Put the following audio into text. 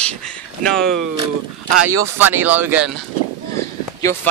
No. You're funny, Logan. You're funny.